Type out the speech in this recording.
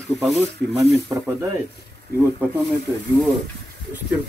По ложке момент пропадает, и вот потом это его спирт.